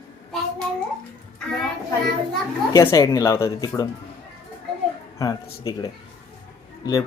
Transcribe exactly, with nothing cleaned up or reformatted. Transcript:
त्या साईडने लावतात ते तिकडून. हां, तसं तिकडे. लेफ्ट.